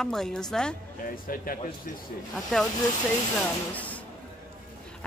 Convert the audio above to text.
Tamanhos, né? É, isso aí tem até 16. Até os 16 anos.